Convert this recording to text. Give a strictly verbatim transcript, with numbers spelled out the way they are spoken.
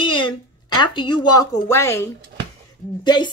Then after you walk away, they